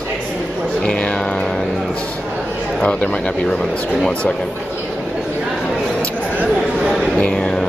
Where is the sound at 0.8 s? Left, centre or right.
Centre.